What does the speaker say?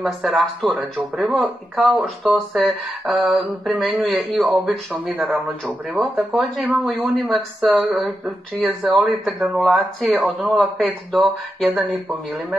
Se rastura đubrivo, kao što se primenjuje i obično mineralno đubrivo. Takođe imamo i Unimax, čiji je zeolit granulacije od 0,5 do 1,5 mm.